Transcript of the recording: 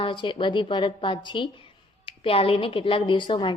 આવે છે. બધી પરત પાછી પ્યાલીને કેટલાક દિવસો માટે.